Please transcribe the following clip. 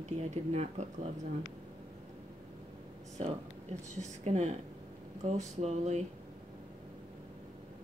I did not put gloves on. So it's just gonna go slowly.